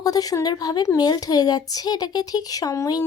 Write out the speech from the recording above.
কত সুন্দরভাবে মেল্ট হয়ে যাচ্ছে। এটাকে ঠিক সময়।